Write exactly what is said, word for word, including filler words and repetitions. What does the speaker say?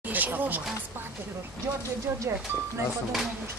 E și roșca în spate. George, George, noi pe domnul.